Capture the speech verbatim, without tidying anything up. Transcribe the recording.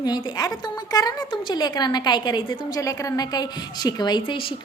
नाही ते. अरे तुम्ही करा ना तुमच्या लेकरांना काय करायचं, तुमच्या लेकरांना काय शिकवायचंय शिक.